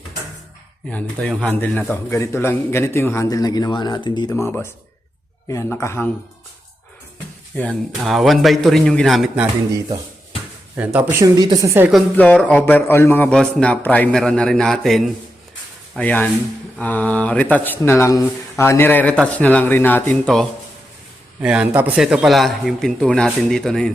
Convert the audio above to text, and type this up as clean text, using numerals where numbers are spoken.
Ayan, ito yung handle na to. Ganito lang, ganito yung handle na ginawa natin dito, mga boss. Ayan, nakahang. Ayan, 1x2 rin yung ginamit natin dito. Ayan, tapos yung dito sa second floor, overall, mga boss, na primer na rin natin. Ayan, retouch na lang, nire-retouch na lang rin natin to. Ayan, tapos ito pala, yung pinto natin dito na.